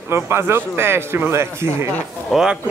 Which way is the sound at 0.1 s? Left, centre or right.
Right.